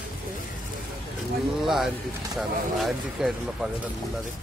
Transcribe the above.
എല്ലാ ആന്റിക് സാധനങ്ങൾ, ആന്റിക്കായിട്ടുള്ള പഴയതെല്ലാം.